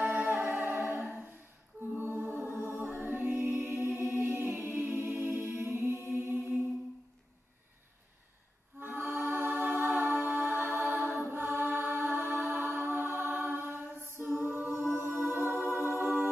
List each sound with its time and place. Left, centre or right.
0.0 s music: right
8.7 s music: right
9.6 s a capella: right
13.5 s music: right